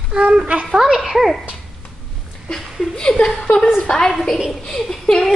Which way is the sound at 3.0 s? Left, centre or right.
Centre.